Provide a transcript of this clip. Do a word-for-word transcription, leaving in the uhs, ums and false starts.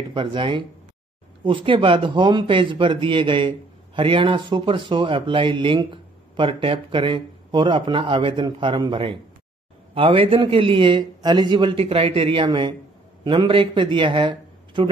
पर जाएं। उसके बाद होम पेज पर दिए गए हरियाणा सुपर सौ अप्लाई लिंक पर टैप करें और अपना आवेदन फार्म भरें। आवेदन के लिए एलिजिबिलिटी क्राइटेरिया में नंबर एक पे दिया है।